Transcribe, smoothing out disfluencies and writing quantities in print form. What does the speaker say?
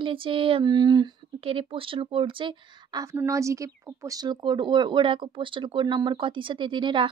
चाहिँ के अरे पोस्टल कोड चाहिँ आफ्नो नजिकैको postal code, वडाको postal code number कति छ त्यति नै।